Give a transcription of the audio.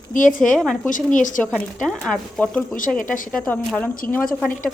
দিয়েছে, মানে পুঁইশাক নিয়ে এসছে খানিকটা, আর পটল পুঁইশাক এটা সেটা। তো আমি ভাবলাম চিংড়ি মাছও খানিকটা।